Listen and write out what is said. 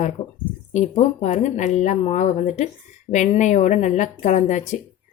இருக்கும். இப்போது பாருங்கள், நல்லா மாவை வந்துட்டு வெண்ணெயோடு நல்லா கலந்தாச்சு.